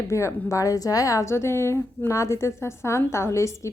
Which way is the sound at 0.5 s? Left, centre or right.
Left.